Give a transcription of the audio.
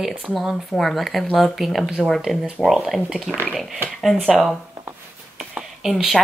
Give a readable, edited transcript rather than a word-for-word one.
It's long form. Like, I love being absorbed in this world. I need to keep reading. And so in